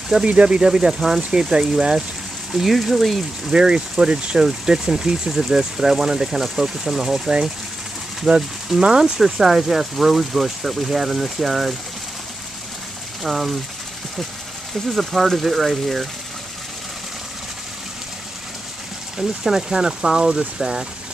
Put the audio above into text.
www.pondscape.us. Usually various footage shows bits and pieces of this, but I wanted to kind of focus on the whole thing. The monster size ass rose bush that we have in this yard. This is a part of it right here. I'm just going to kind of follow this back.